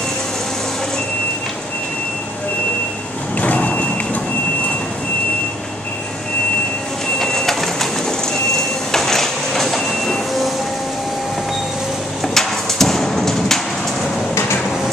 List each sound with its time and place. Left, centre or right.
3.3 s vehicle: left
7.2 s bird: centre
9.8 s train: centre
12.4 s hammer: centre